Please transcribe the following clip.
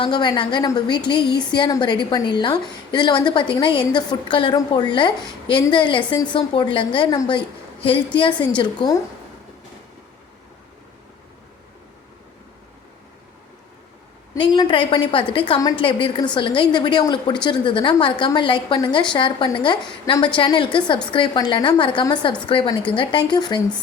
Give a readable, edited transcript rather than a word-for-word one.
வாங்க வேணாங்க, நம்ம வீட்லேயே ஈஸியாக நம்ம ரெடி பண்ணிடலாம். இதில் வந்து பார்த்திங்கன்னா எந்த ஃபுட் கலரும் போடல, எந்த லெசன்ஸும் போடலங்க. நம்ம ஹெல்த்தியாக செஞ்சுருக்கோம். நீங்களும் ட்ரை பண்ணி பார்த்துட்டு கமெண்ட்டில் எப்படி இருக்குன்னு சொல்லுங்கள். இந்த வீடியோ உங்களுக்கு பிடிச்சிருந்ததுன்னா மறக்காமல் லைக் பண்ணுங்கள், ஷேர் பண்ணுங்கள். நம்ம சேனலுக்கு சப்ஸ்கிரைப் பண்ணலன்னா மறக்காமல் சப்ஸ்கிரைப் பண்ணிக்கோங்க. Thank you friends.